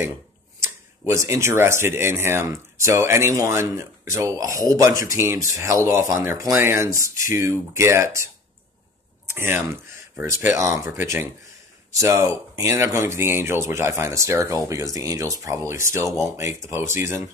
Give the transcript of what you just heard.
Was interested in him. So a whole bunch of teams held off on their plans to get him for pitching. So he ended up going to the Angels, which I find hysterical because the Angels probably still won't make the postseason.